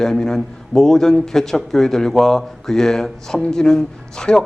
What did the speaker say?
내미는 모든 개척교회들과 그의 섬기는 사역.